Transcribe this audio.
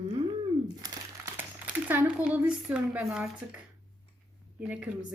Bir tane kolalı istiyorum ben artık. Yine kırmızı.